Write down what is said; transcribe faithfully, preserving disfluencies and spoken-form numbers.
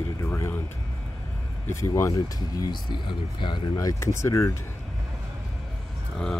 Around if you wanted to use the other pattern. I considered uh,